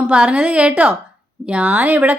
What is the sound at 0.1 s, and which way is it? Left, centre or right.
A woman's voice, right.